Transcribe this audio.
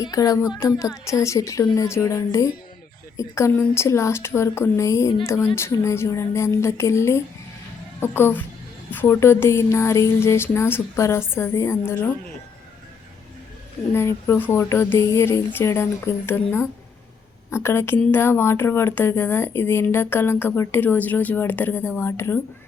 ఇక్కడ మొత్తం పచ్చ చెట్లు ఉన్నాయి చూడండి. ఇక్కడ నుంచి లాస్ట్ వరకు ఉన్నాయి. ఎంత మంచిగా ఉన్నాయి చూడండి. అందులోకెళ్ళి ఒక ఫోటో దిగిన, రీల్ చేసిన సూపర్ వస్తుంది అందులో. నేను ఇప్పుడు ఫోటో దిగి రీల్ చేయడానికి వెళ్తున్నా. అక్కడ కింద వాటర్ పడతారు కదా, ఇది ఎండాకాలం కాబట్టి రోజు రోజు పడతారు కదా వాటరు.